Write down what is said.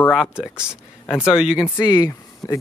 Optics. And so you can see it